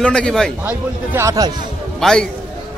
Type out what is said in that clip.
নাকি ভাই? ভাই বলতেছে 28। ভাই।